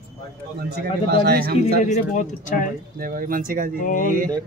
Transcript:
मनसिका के पास आए हम धीरे धीरे बहुत अच्छा है। देखो ये मनसिका जी।